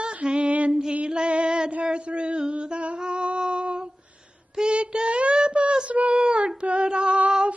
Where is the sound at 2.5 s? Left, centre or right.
Right.